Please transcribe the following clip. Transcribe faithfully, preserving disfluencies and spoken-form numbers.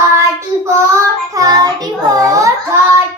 Thirty-four, thirty-four, thirty.